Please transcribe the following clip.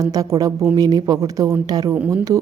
అంతా కూడా భూమిని పొగుడుతూ ఉంటారు. ముందు.